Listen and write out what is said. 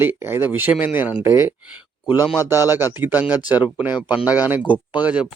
అయితే విషయం ఏంది అని అంటే, కుల మతాలకు అతీతంగా జరుపుకునే పండగనే గొప్పగా.